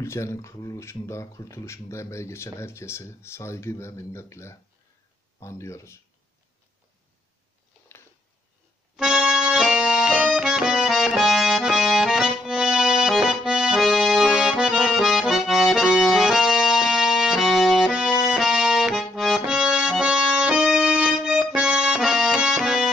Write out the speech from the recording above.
Ülkenin kuruluşunda, kurtuluşunda emeği geçen herkesi saygı ve minnetle anlıyoruz.